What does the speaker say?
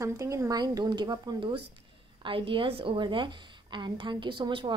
Something in mind, don't give up on those ideas over there. And thank you so much for